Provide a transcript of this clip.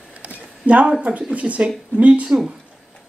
Now I come to, if you think, me too.